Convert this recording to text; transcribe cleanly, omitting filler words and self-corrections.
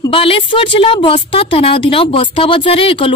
ବାଲେଶ୍ୱର ଜିଲ୍ଲା ବସ୍ତା ଥାନା ଅଧୀନ ବସ୍ତା ବଜାରରେ ଏକ।